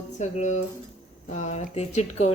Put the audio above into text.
सगळं ते चिटकवलं.